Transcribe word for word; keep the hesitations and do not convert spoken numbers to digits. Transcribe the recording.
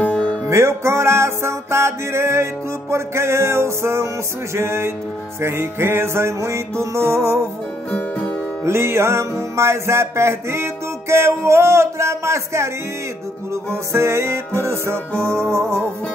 Meu coração tá direito porque eu sou um sujeito sem riqueza e muito novo. Lhe amo, mas é perdido que o outro é mais querido por você e por seu povo.